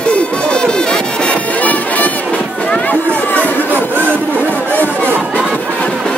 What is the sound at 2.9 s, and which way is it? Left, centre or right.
Run, left.